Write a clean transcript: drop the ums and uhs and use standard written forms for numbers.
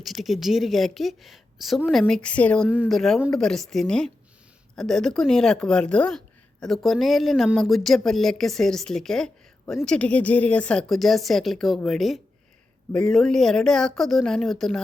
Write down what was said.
ಚಿಟಿಕೆ ಜೀರಿಗೆ ಹಾಕಿ ಸುಮ್ಮನೆ ಮಿಕ್ಸಿಯಲ್ಲಿ ಒಂದು ರೌಂಡ್ ಬರೆಸ್ತೀನಿ. ಅದಕ್ಕೂ ನೀರು ಹಾಕಬಾರ್ದು. ಅದು ಕೊನೆಯಲ್ಲಿ ನಮ್ಮ ಗುಜ್ಜೆ ಪಲ್ಯಕ್ಕೆ ಸೇರಿಸಲಿಕ್ಕೆ ಒಂದು ಚಿಟಿಕೆ ಜೀರಿಗೆ ಸಾಕು, ಜಾಸ್ತಿ ಹಾಕಲಿಕ್ಕೆ ಹೋಗಬೇಡಿ. ಬೆಳ್ಳುಳ್ಳಿ ಎರಡೇ ಹಾಕೋದು, ನಾನಿವತ್ತು.